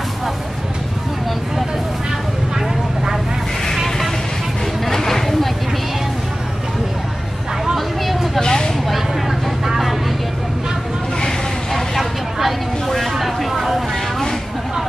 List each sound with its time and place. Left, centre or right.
3.7 s vehicle: centre
4.8 s chatter: centre
7.7 s vehicle: centre
8.4 s a sound: left
12.0 s vehicle: centre
12.8 s vehicle: centre